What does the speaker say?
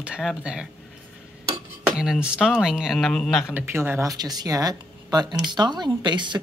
Tab there. And installing, and I'm not going to peel that off just yet, but installing basically.